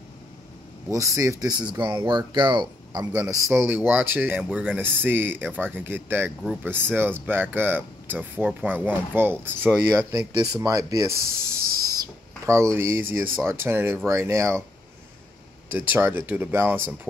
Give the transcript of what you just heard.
We'll see if this is gonna work out. I'm gonna slowly watch it, and we're gonna see if I can get that group of cells back up to 4.1 volts. So yeah, I think this might be probably the easiest alternative right now to charge it through the balancing port.